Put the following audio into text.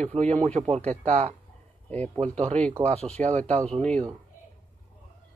Influye mucho porque está Puerto Rico asociado a Estados Unidos.